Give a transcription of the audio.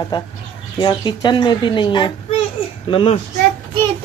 था, यहाँ किचन में भी नहीं है। मम्मा।